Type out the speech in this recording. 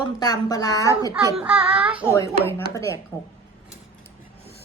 ส้มตำปลาร้าเผ็ดเผ็ด โอ้ยโอ้ยน้ำปลาแดกหก